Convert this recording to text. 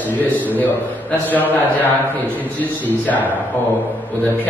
10月16，那希望大家可以去支持一下，然后我的票。